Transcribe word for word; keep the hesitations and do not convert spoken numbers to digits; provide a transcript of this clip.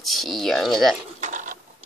似樣嘅啫。